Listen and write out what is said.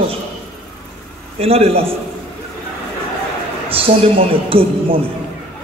You know they laugh. Sunday morning, good morning.